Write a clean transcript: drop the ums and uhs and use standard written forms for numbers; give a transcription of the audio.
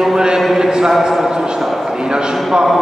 Nummer 23 zum Start. Lena Schüpbach.